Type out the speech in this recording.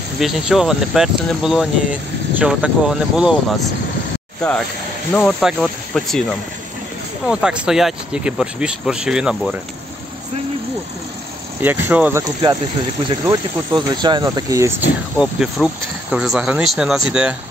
Більш нічого, ні перцю не було, нічого такого не було у нас. Так, ну от так от по цінам. Ну так стоять тільки більш борщові набори. Якщо закупляти щось, якусь екзотику, то звичайно такий є оптифрукт, то вже заграничний у нас йде.